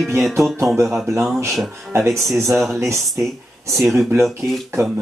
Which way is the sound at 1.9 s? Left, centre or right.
Right.